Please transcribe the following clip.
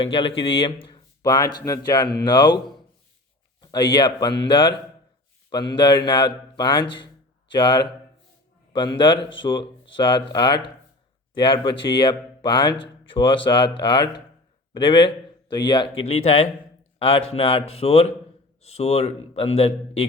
સંખ્યા લખી દઈએ. 5 ને 4 9, અહીંયા 15, 15ના 5 4 15, 7 8, ત્યાર પછી અહીંયા 5 6 7 8, બરાબર. તો અહીંયા કેટલી થાય? 8 ના 8 16, 16 15.